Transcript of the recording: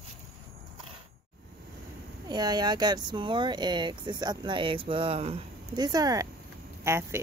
Yeah, I got some more eggs. It's not eggs, but these are aphids.